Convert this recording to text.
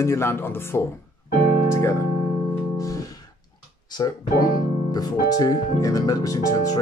Then you land on the 4 together. So 1 before 2, in the middle between 2 and 3.